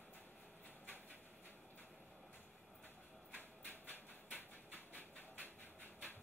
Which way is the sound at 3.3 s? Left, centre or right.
Left.